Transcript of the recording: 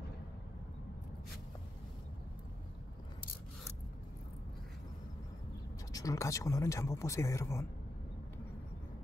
자, 줄을 가지고 노는지 한번 보세요, 여러분.